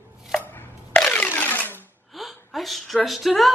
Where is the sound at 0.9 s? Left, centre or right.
Centre.